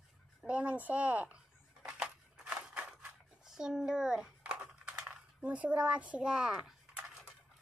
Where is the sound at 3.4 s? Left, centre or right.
Centre.